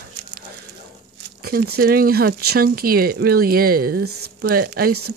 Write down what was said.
Considering how chunky it really is, but I